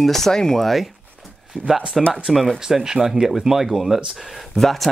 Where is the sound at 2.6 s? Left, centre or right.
Centre.